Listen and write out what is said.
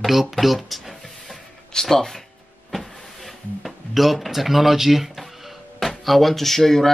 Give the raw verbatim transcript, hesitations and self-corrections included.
Dope, dope stuff. Dope technology. I want to show you right.